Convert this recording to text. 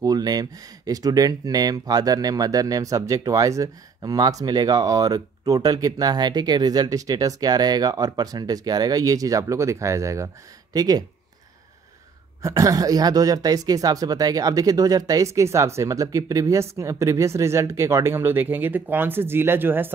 School name, student name, father name, mother name, subject wise marks मिलेगा और total कितना है, ठीक है, रिजल्ट स्टेटस क्या रहेगा और परसेंटेज क्या रहेगा, ये चीज़ आप लोग को दिखाया जाएगा, ठीक है। यहाँ 2023 के हिसाब से बताया गया। अब देखिए 2023 के हिसाब से मतलब कि प्रीवियस रिजल्ट के अकॉर्डिंग हम लोग देखेंगे तो कौन से जिला जो है।